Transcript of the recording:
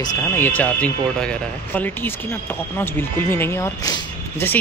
इसका है ना, ये चार्जिंग पोर्ट वगैरह है। क्वालिटी इसकी ना टॉप नॉच बिल्कुल भी नहीं है। और जैसे।